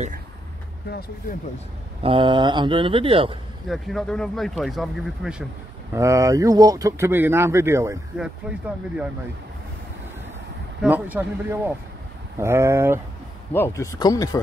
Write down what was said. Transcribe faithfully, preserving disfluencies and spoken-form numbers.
Can I ask what you're doing, please? Uh, I'm doing a video. Yeah, can you not do another me, please? I haven't given you permission. Uh, you walked up to me and I'm videoing. Yeah, please don't video me. Can I ask what you're taking a video of? Uh, well, just a company for